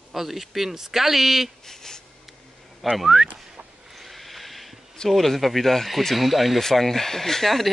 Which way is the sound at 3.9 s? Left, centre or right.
Centre.